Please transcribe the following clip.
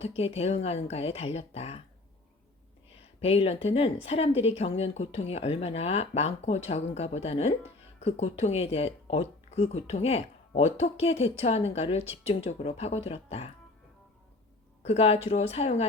어떻게 대응하는가에 달렸다. 베일런트는 사람들이 겪는 고통이 얼마나 많고 적은가 보다는 그 고통에 어떻게 대처하는가를 집중적으로 파고들었다. 그가 주로 사용한